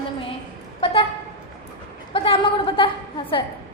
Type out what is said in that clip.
பத்தா பத்தா, அம்மா கூட பத்தா. ஆ சார்.